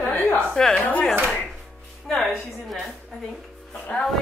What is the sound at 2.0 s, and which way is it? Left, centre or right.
Music, centre.